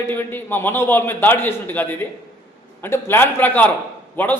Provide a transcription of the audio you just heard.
మా మనోభావాల మీద దాడి చేసినట్టు కాదు ఇది. అంటే ప్లాన్ ప్రకారం గొడవ.